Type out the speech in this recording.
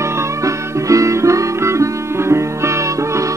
(no speech)